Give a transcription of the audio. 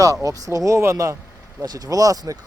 Обслугована, значить, власник.